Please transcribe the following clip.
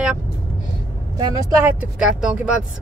Ja tämmöistä lähettykään, että on kiva tässä.